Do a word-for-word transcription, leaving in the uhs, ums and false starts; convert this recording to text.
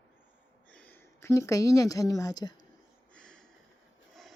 그러니까 이 년 전이 맞아.